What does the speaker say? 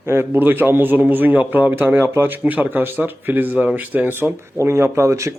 Evet, buradaki Amazon'umuzun yaprağı, bir tane yaprağı çıkmış arkadaşlar. Filiz vermişti en son. Onun yaprağı da çıkmış.